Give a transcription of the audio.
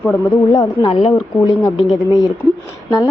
போடும்போது உள்ளே வந்துட்டு நல்ல ஒரு கூலிங் அப்படிங்கிறதுமே இருக்கும். நல்ல.